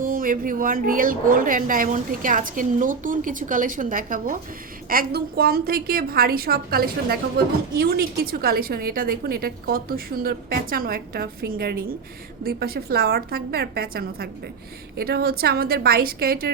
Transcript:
Everyone, real gold and diamond থেকে আজকে নতুন কিছু কালেকশন দেখাবো। একদম কম থেকে ভারী সব কালেকশন দেখাবো এবং ইউনিক কিছু কালেকশন। এটা দেখুন, এটা কত সুন্দর প্যাঁচানো একটা ফিঙ্গার রিং, দুই পাশে ফ্লাওয়ার থাকবে আর প্যাঁচানো থাকবে। এটা হচ্ছে আমাদের 22 ক্যারেটের।